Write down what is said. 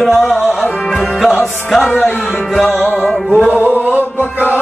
گرٛاکھ، بہٕ کس کرے گرٛاکھ۔ ہو بہٕ۔